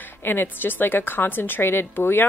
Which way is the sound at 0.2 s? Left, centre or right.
Left.